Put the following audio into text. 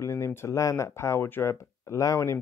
Him to land that power jab, allowing him